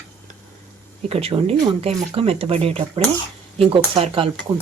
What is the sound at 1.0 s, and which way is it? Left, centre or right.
Speech, right.